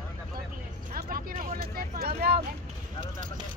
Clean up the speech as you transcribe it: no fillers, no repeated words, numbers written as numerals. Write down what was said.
Apa kira bola sepak? Yam, yam.